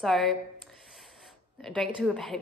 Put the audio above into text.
So don't get too ahead of